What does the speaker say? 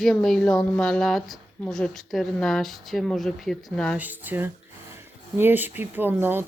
Wiemy, ile on ma lat, może 14, może 15. Nie śpi po nocy.